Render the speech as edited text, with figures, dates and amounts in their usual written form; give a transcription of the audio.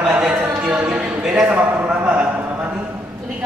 Remaja centil gitu. Beda sama Purnama kan. Purnama nih Lebih.